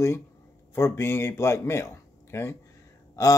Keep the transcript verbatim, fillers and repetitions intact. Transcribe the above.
For being a black male. Okay.